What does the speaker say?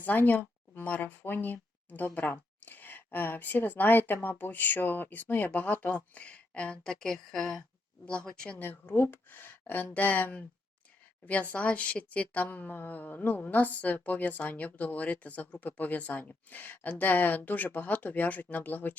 В'язання в марафоні добра. Всі ви знаєте, мабуть, що існує багато таких благочинних груп, де в'язальщиці там, ну, у нас по в'язанню, я буду говорити за групи по в'язанню, де дуже багато в'яжуть на благочинність.